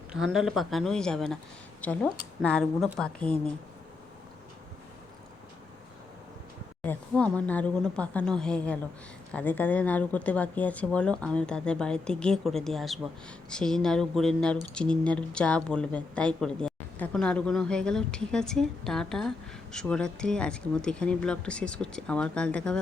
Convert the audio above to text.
ঠান্ডা হলে পাকানোই যাবে না। চলো নাড়ুগুলো পাকিয়ে নিই। দেখো আমার নাড়ুগুলো পাকানো হয়ে গেল। কাদের কাদের নাড়ু করতে বাকি আছে বলো, আমি তাদের বাড়িতে গিয়ে করে দিয়ে আসবো। সুজির নাড়ু, গুড়ের নাড়ু, চিনির নাড়ু, যা বলবে তাই করে দিয়ে। দেখো নাড়ুগুলো হয়ে গেল। ঠিক আছে, টাটা, শুভরাত্রি। আজকের মতো এখানেই ব্লগটা শেষ করছি। আবার কাল দেখাবে।